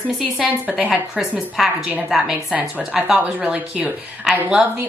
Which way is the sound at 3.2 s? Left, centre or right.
Right.